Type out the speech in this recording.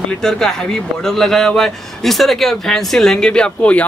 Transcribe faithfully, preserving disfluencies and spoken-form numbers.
Glitter का heavy border लगाया हुआ है। इस तरह के फैंसी लहंगे भी आपको यहाँ।